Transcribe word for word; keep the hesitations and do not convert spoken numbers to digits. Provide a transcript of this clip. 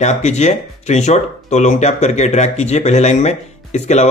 Tap कीजिए screenshot, तो long tap करके ड्रैग कीजिए पहले लाइन में। इसके अलावा।